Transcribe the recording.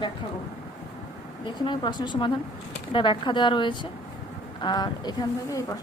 ব্যাখ্যা করব। দেখে নাও প্রশ্নের সমাধান, এটা ব্যাখ্যা দেওয়া রয়েছে। আর এখান থেকে এই প্রশ্ন।